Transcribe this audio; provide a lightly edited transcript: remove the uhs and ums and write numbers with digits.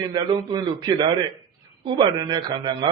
နှလုံးသွင်းလို့ဖြစ်လာတဲ့ဥပါဒနာခန္ဓာ